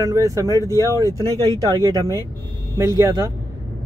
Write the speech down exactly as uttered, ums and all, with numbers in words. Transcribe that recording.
Run पे समेट दिया और इतने का ही टारगेट हमें मिल गया था।